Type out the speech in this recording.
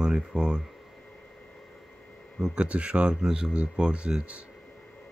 24. Look at the sharpness of the portraits.